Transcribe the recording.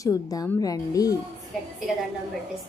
చూద్దాం రండి. గట్టిగా దండం పెట్టేసి.